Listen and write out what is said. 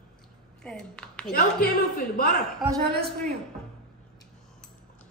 É. É o quê, meu filho? Bora? Ela já olhou isso pra mim, ó.